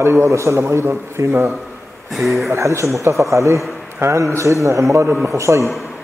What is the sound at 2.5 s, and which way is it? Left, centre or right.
A man's voice, right.